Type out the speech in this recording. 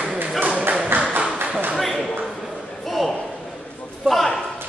2, 3, 4, 5.